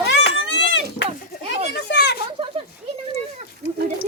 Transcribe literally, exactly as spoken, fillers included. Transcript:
শোন শোন শোন।